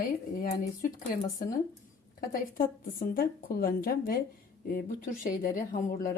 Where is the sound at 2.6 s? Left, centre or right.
Left.